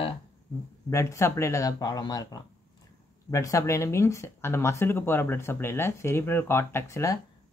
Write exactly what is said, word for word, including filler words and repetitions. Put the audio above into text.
Blood சப்ளையில் ஏதாவது ப்ராப்ளமாக இருக்கலாம். பிளட் சப்ளைன்னு மீன்ஸ் அந்த மசிலுக்கு போகிற பிளட் சப்ளையில் செரிப்ரல் கார்டெக்ஸில்.